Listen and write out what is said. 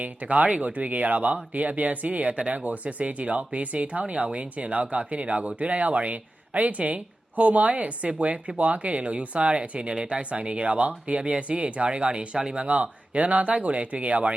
တကားတွေကိုတွေ့ခဲ့ရတာပါ။ဒီအပျက်အစီးတွေရဲ့သက်တမ်းကိုစစ်ဆေးကြည့်တော့ BC 1200ဝန်းကျင်လောက်ကဖြစ်နေတာကိုတွေ့လိုက်ရပါတယ်။အဲ့ဒီအချိန်ဟိုမာရဲ့စစ်ပွဲဖြစ်ပွားခဲ့တယ်လို့ယူဆရတဲ့အခြေအနေလည်းတိုက်ဆိုင်နေကြတာပါ။ဒီအပျက်အစီးတွေကြားထဲကနေရှာလီမန်ကရတနာတိုက်ကိုလည်းတွေ့ခဲ့ရပါတယ်။